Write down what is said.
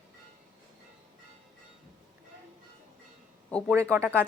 ওপরে কটা।